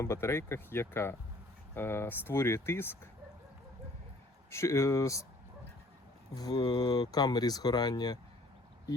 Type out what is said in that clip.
Батарейках, яка створює тиск в камері згорання.